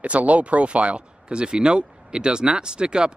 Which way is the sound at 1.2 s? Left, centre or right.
Right.